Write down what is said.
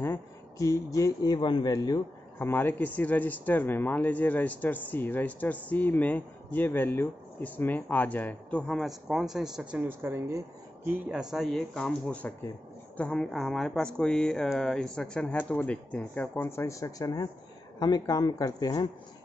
हैं कि ये A1 value हमारे किसी रजिस्टर में, मान लीजिए रजिस्टर सी में ये वैल्यू इसमें आ जाए, तो हम ऐसा कौन सा इंस्ट्रक्शन यूज़ करेंगे कि ऐसा ये काम हो सके। तो हमारे पास कोई इंस्ट्रक्शन है तो वो देखते हैं क्या कौन सा इंस्ट्रक्शन है। हम एक काम करते हैं।